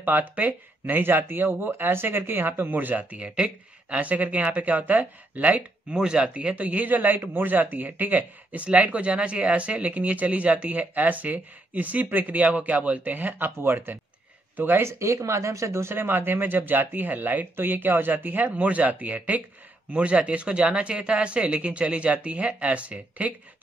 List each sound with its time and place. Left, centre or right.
0.0 s speech: right
5.9 s speech: centre
13.6 s speech: right